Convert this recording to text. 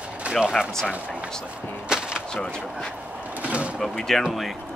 It all happens simultaneously. So it's but we generally.